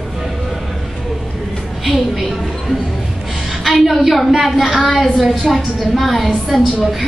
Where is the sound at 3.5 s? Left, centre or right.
Centre.